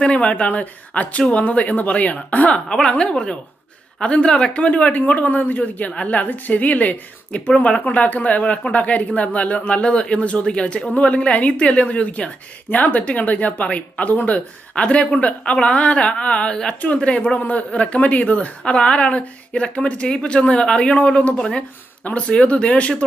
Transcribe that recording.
ായിട്ടാണ് അച്ചു വന്നത് എന്ന് പറയുകയാണ്. അവൾ അങ്ങനെ പറഞ്ഞോ? അതെന്തിനാ റെക്കമെൻഡുമായിട്ട് ഇങ്ങോട്ട് വന്നതെന്ന് ചോദിക്കുകയാണ്. അല്ല, അത് ശരിയല്ലേ, എപ്പോഴും വഴക്കുണ്ടാക്കാതിരിക്കുന്ന നല്ലത് എന്ന് ചോദിക്കുകയാണ്. ഒന്നും അല്ലെങ്കിൽ അനീത്തിയല്ലേ എന്ന് ചോദിക്കുകയാണ്. ഞാൻ തെറ്റ് കണ്ടു കഴിഞ്ഞാൽ പറയും. അതുകൊണ്ട് അതിനെക്കൊണ്ട് അവൾ ആരാ, അച്ചു എന്തിനാ ഇവിടെ വന്ന് റെക്കമെൻഡ് ചെയ്തത്, അതാരാണ് ഈ റെക്കമെൻഡ് ചെയ്യിപ്പിച്ചതെന്ന് അറിയണമല്ലോ എന്ന് പറഞ്ഞ് നമ്മുടെ സേതു ദേഷ്യത്തോടെ.